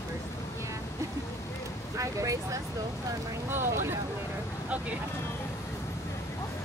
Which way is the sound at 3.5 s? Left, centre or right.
Right.